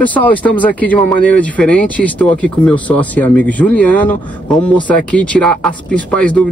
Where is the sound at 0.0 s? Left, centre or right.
Centre.